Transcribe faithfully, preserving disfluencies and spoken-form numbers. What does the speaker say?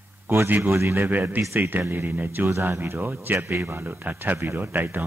ကိုစီကိုစီလည်းပဲ အသိစိတ်ဓာတ်လေးတွေနဲ့ ကြိုးစားပြီးတော့ ကြက်ပေးပါလို့ ဒါထပ်ပြီးတော့ တိုက်တွန်း။